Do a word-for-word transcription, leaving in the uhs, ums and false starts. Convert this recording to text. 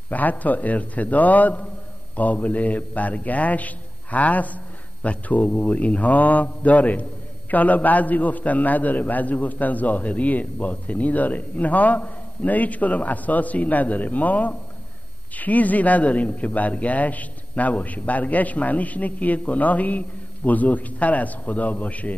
و حتی ارتداد قابل برگشت هست و توبه و این‌ها داره، که حالا بعضی گفتن نداره، بعضی گفتن ظاهری باطنی داره. این‌ها اینا هیچ کدوم اساسی نداره. ما چیزی نداریم که برگشت نباشه. برگشت معنیش اینه که یک گناهی بزرگتر از خدا باشه.